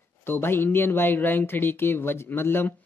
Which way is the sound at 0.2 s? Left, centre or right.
Left.